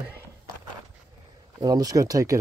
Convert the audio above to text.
And I'm just going to take it.